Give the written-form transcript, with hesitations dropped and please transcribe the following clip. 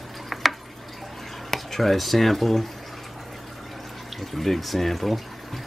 Let's try a sample. Take a big sample.